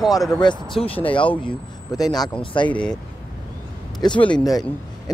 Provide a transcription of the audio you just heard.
Part of the restitution they owe you, but they not going to say that. It's really nothing. And